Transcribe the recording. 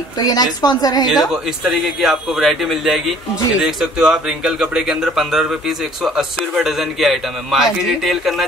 तो ये नेक्स्ट कौन सा रहेगा? ये देखो इस तरीके की आपको वैरायटी मिल जाएगी। ये देख सकते हो आप, रिंकल कपड़े के अंदर 15 रुपए पीस, 180 रुपए डजन की आइटम है। मार्केट रिटेल करना।